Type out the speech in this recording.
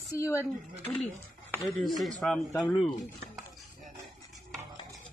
See you in Huli. 86 from Tamlu.